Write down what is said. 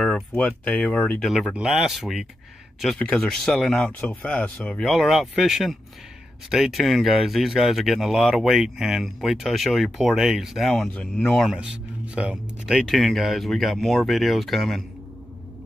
Of what they've already delivered last week, just because they're selling out so fast. So if y'all are out fishing, stay tuned, guys. These guys are getting a lot of weight, and wait till I show you Port A's. That one's enormous. So stay tuned, guys. We got more videos coming.